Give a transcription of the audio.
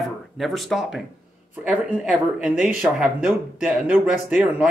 Never stopping. Forever and ever, and they shall have no rest day or night.